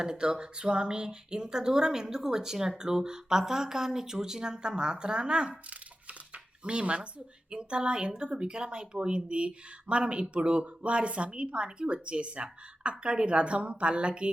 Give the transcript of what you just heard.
అతనితో, స్వామీ, ఇంత దూరం ఎందుకు వచ్చినట్లు? పతాకాన్ని చూచినంత మాత్రాన మీ మనసు ఇంతలా ఎందుకు వికలమైపోయింది? మనం ఇప్పుడు వారి సమీపానికి వచ్చేశాం. అక్కడి రథం, పల్లకి.